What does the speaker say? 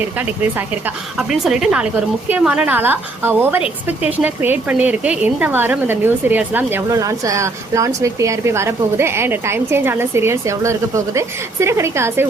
இருக்கா, டிக்ரீஸ் ஆகியிருக்கா அப்படின்னு சொல்லிட்டு நாளைக்கு ஒரு முக்கியமான நாளாக ஓவர் எக்ஸ்பெக்டேஷனை கிரியேட் பண்ணியிருக்கு. இந்த வாரம் இந்த நியூ சீரியல்ஸ்லாம் எவ்வளோ launch week TRP வரப்போகுது and time change ஆன சீரியல்ஸ் எவ்வளோ இருக்க போகுது, சிறகடிக்க ஆசை.